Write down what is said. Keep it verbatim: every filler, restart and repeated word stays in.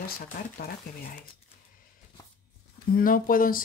A sacar para que veáis. No puedo enseñar.